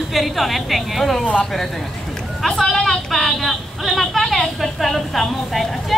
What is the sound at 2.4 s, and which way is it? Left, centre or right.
A woman's voice, centre.